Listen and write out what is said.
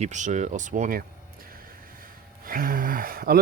Przy osłonie. Ale